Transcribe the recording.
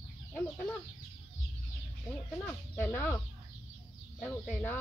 Em một cái nào. Em một cái nào. Để nào. Em một cái nào.